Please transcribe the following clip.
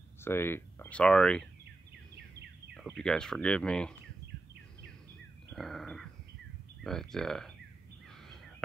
Say I'm sorry. I hope you guys forgive me. But I